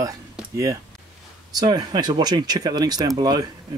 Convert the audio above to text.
Yeah. So thanks for watching. Check out the links down below.